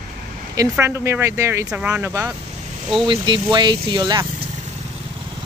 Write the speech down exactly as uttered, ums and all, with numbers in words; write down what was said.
In front of me right there, it's a roundabout. Always give way to your left.